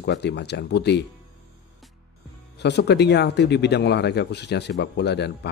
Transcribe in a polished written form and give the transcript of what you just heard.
Kuat tim Macan Putih. Sosok Gading yang aktif di bidang olahraga khususnya sepak bola dan